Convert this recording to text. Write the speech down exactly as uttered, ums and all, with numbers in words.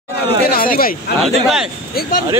रुकिए ना हार्दिक भाई। हार्दिक भाई। अरे।